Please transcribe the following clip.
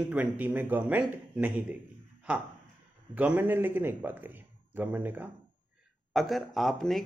20 में गवर्नमेंट नहीं देगी। हाँ, गवर्नमेंट ने लेकिन एक बात कही, गवर्नमेंट ने कहा अगर आपने